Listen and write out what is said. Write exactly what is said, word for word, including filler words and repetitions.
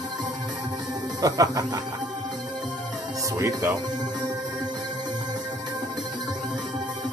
Sweet, though.